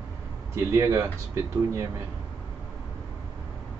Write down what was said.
Телега с петуниями.